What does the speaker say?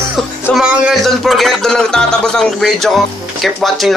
So mga girls, don't forget, doon lang tatapos ang video ko. Keep watching.